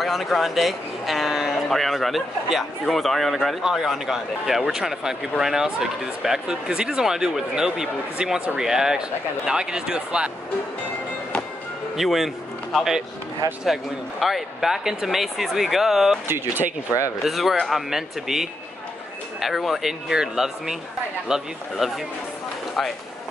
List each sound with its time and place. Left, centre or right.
0.0 s speech: centre
3.6 s speech: centre
12.0 s speech: centre
13.4 s speech: right
14.2 s speech: centre
16.3 s speech: right
17.2 s speech: centre